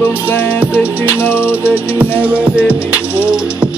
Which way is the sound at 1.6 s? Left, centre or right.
Centre.